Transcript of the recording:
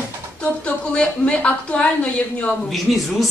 Тобто, коли ми актуально є в ньому. Když my.